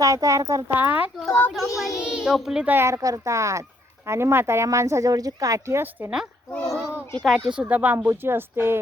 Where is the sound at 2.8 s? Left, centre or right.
Right.